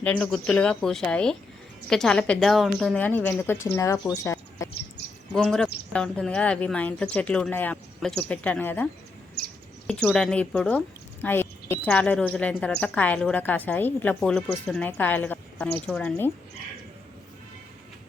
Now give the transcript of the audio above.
రెండు గుత్తులుగా పూసాయి. ఇంకా చాలా పెద్దగా ఉంటుంది కానీ ఇవి ఎందుకో చిన్నగా పూసాయి. గోంగూర ఉంటుంది కదా, అవి మా ఇంట్లో చెట్లు ఉన్నాయి, చూపెట్టాను కదా. చూడండి ఇప్పుడు అవి చాలా రోజులైన తర్వాత కాయలు కూడా కాసాయి. ఇట్లా పూలు పూస్తున్నాయి, కాయలు చూడండి.